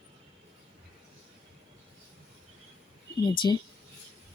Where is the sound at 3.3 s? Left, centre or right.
Centre.